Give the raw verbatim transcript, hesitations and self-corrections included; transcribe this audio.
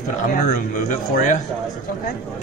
But I'm gonna remove it for you. Okay.